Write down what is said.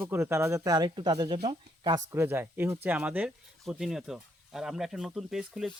করে তারা যাতে আরেকটু তাদের জন্য কাজ করে যায়, এই হচ্ছে আমাদের প্রতিনিয়ত। আর আমরা একটা নতুন পেজ খুলেছি।